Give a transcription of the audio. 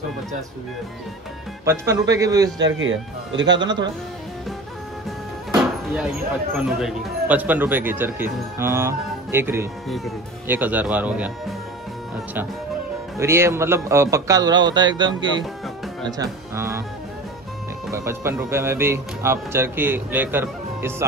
150 रुपये। 55 रुपए की भी चरखी है, वो दिखा दो ना थोड़ा। ये आएगी 55 रुपए की। 55 रुपए की चरखी। हाँ, एक रील। एक रील। 1000 बार हो गया। अच्छा, और ये मतलब पक्का दोरा होता है एकदम कि? पक्का, पक्का। अच्छा हाँ, देखो भाई 55 रुपए में भी आप चरखी लेकर इस।